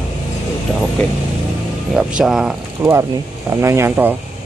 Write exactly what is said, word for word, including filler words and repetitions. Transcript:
Udah oke, nggak bisa keluar nih karena nyantol.